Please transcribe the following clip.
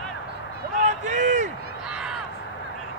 Come on, D!